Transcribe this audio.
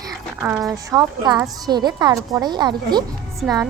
সব কাজ সেরে তারপরেই আর কি স্নান।